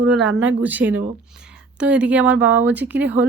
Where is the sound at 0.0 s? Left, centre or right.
Centre.